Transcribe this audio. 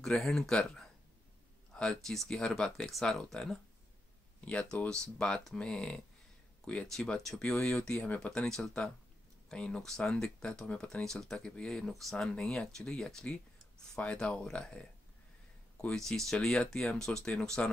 ग्रहण कर। हर चीज़ की हर बात का एक सार होता है ना, या तो उस बात में कोई अच्छी बात छुपी हुई होती है, हमें पता नहीं चलता, कहीं नुकसान दिखता है तो हमें पता नहीं चलता कि भैया ये नुकसान नहीं है एक्चुअली, ये एक्चुअली फ़ायदा हो रहा है। कोई चीज़ चली जाती है, हम सोचते हैं नुकसान।